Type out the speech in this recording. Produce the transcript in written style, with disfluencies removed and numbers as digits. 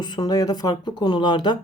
Konusunda ya da farklı konularda.